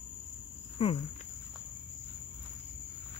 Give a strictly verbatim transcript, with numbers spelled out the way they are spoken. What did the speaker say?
ううん。